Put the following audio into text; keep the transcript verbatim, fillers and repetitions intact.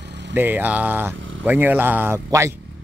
để à, coi như là quay.